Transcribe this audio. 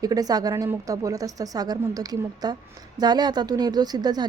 इकडे सागर आणि मुक्ता बोलत असतात. सागर म्हणतो की मुक्ता, झाले आता तू निर्दोष सिद्ध झाली.